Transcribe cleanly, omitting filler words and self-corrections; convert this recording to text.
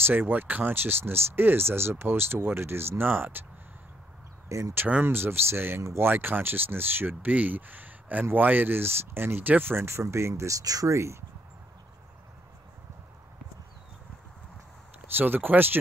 Say what consciousness is as opposed to what it is not, in terms of saying why consciousness should be and why it is any different from being this tree. So the question